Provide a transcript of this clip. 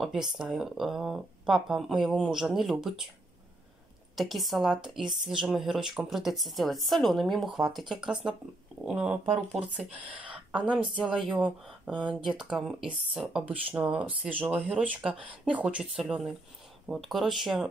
Объясняю. Папа моего мужа не любит такий салат із свіжим огірочком. Придется сделать соленым, ему хватит якраз на пару порций. А нам сделаю деткам из обычного свежего огірочка, не хочуть соленый. Вот, короче,